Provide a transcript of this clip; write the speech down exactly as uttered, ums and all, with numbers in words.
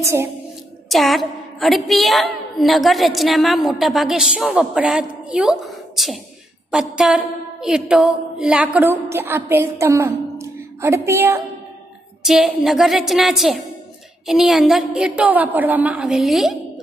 છે. ચાર, હડપ્પીય નગર રચનામાં મોટાભાગે શું વપરાયું છે? પથ્થર, ઈંટો, લાકડું કે આપેલ તમામ? હડપ્પીય જે નગર રચના છે એની અંદર ઈંટો વાપરવામાં આવેલી.